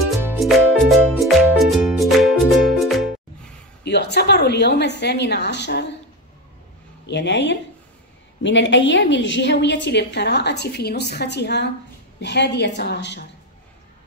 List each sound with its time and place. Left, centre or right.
0.0 s music: centre
3.8 s a woman's voice: left
7.1 s a woman's voice: left